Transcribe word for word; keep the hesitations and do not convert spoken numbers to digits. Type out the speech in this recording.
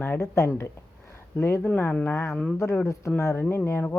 అన్నాడు తండ్రి. లేదు నాన్న, అందరూ ఏడుస్తున్నారని నేను.